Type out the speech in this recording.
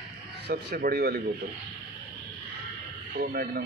सबसे बड़ी वाली बोतल प्रो मैग्नम।